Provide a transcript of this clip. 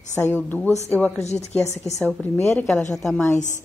Saiu duas, eu acredito que essa aqui saiu primeiro, que ela já tá mais.